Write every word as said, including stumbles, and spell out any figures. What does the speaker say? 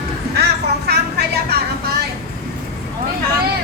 อ่าของคำใครจะฝากเอาไป ของคำ